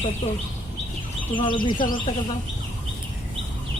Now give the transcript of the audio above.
তো 15-20 হাজার টাকা দাম।